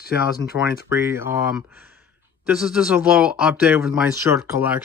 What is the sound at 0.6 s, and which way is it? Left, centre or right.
Speech, centre.